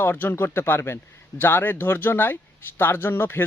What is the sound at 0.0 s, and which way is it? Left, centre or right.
A man's voice, left.